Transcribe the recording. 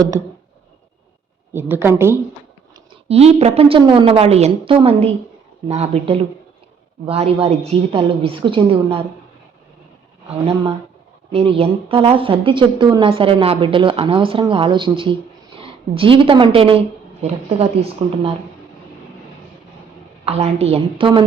వద్దు. ఎందుకంటే ఈ ప్రపంచంలో ఉన్న వాళ్ళు ఎంతోమంది నా బిడ్డలు వారి వారి జీవితాల్లో విసుగు చెంది ఉన్నారు. అవునమ్మా, నేను ఎంతలా సర్ది చెప్తూ ఉన్నా సరే నా బిడ్డలు అనవసరంగా ఆలోచించి జీవితం అంటేనే విరక్తిగా తీసుకుంటున్నారు. అలాంటి ఎంతోమంది.